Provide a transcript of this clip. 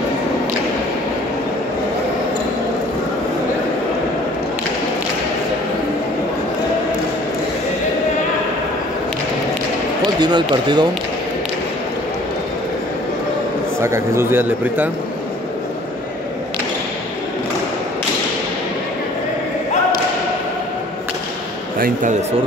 Continúa el partido. Saca Jesús Díaz Leprita. 30 de zurda.